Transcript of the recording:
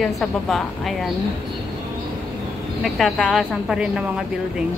Yan sa baba, ayan. Nagtataasan pa rin ng mga building.